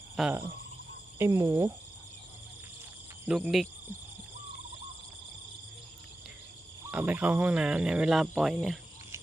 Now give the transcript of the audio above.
ไอหมู ดุกดิก เอาไปเข้าห้องน้ำเนี่ย เวลาปล่อยเนี่ย